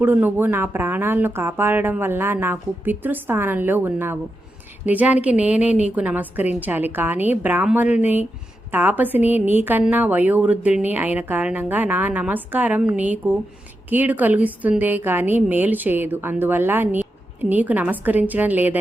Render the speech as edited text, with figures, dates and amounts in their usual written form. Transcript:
ఇప్పుడు నువ్వు నా ప్రాణాలను కాపాడడం వల్ల నాకు పితృస్థానంలో ఉన్నావు. నిజానికి నేనే నీకు నమస్కరించాలి. కానీ బ్రాహ్మణుని, తాపసిని, నీకన్నా వయోవృద్ధుడిని అయిన కారణంగా నా నమస్కారం నీకు కీడు కలిగిస్తుందే కానీ మేలు చేయదు. అందువల్ల నీకు నమస్కరించడం లేదని.